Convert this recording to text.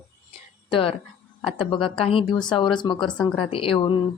तर आता बघा, काही दिवसावरच मकर संक्रांती येऊन.